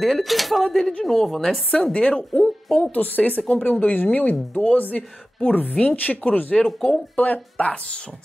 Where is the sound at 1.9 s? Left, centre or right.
Left.